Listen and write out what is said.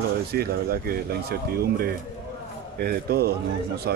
Lo decís, la verdad que la incertidumbre es de todos, no sabemos.